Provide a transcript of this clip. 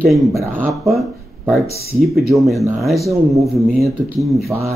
Que a Embrapa participe de homenagem a um movimento que invade.